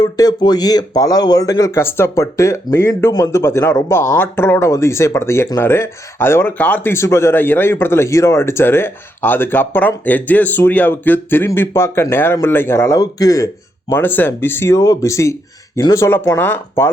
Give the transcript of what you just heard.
விட்டே போய் பல வருடங்கள் கஷ்டப்பட்டு மீண்டும் வந்து பார்த்தீங்கன்னா ரொம்ப ஆற்றலோட வந்து இசை படத்தை இயக்குனார். அதுக்கப்புறம் கார்த்திக் சுப்புராஜோட இறைவி படத்தில் ஹீரோவாக நடித்தார். அதுக்கப்புறம் எஸ்ஜே சூர்யாவுக்கு திரும்பி பார்க்க நேரம் இல்லைங்கிற அளவுக்கு மனுஷன் பிஸியோ பிஸி. இன்னும் சொல்லப்போனால் பல